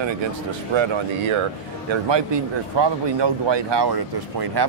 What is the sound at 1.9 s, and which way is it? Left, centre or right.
Speech, right.